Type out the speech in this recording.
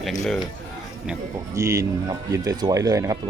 Wrangler เนี่ยพวกยีนครับยีนสวยๆเลยนะครับ